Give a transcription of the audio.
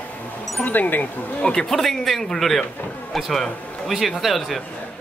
푸르댕댕 블루. 오케이, 푸르댕댕 블루래요. 네, 좋아요. 문씨 가까이 와주세요.